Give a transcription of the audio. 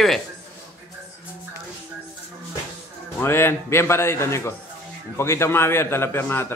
Muy bien, bien paradito, Nico. Un poquito más abierta la pierna de atrás.